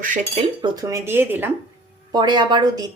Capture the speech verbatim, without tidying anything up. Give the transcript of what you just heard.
সর্ষের তেল প্রথমে দিয়ে দিলাম, পরে আবারও।